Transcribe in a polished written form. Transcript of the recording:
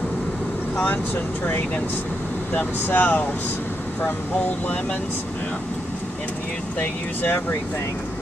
Concentrate themselves from whole lemons. Yeah. And they use everything.